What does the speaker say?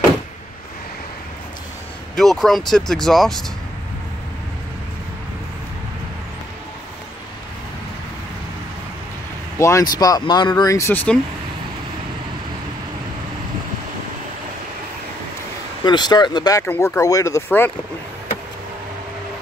Dual chrome tipped exhaust. Blind spot monitoring system. We're going to start in the back and work our way to the front.